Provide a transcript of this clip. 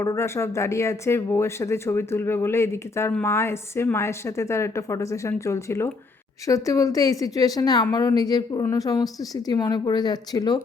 বড়রা সব দাঁড়িয়ে আছে বউয়ের সাথে ছবি তুলবে বলে। এদিকে তার মা এসছে, মায়ের সাথে তার একটা ফটো সেশন চলছিল। সত্যি বলতে এই সিচুয়েশনে আমারও নিজের পুরনো সমস্ত স্মৃতি মনে পড়ে যাচ্ছিল।